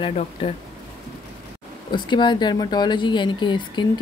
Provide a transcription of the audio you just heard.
Doctor. उसके बाद dermatology यानी कि स्किन।